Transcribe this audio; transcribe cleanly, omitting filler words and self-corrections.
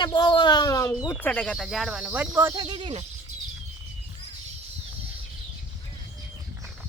બહુ ગુટ ચડે ગયા હતા ઝાડવાને, વધ બહુ થઈ ગઈ હતી ને.